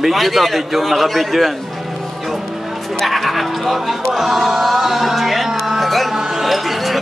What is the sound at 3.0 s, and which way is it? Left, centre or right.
Speech, centre.